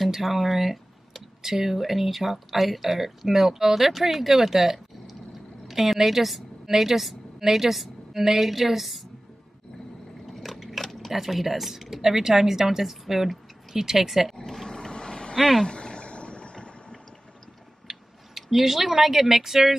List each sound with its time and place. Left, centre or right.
0.2 s a woman's voice: centre
10.4 s a sound: centre
11.1 s speech: centre
12.0 s speech: centre
14.3 s a sound: centre
14.7 s vehicle: left
15.3 s speech: centre
15.6 s a sound: left
17.8 s speech: centre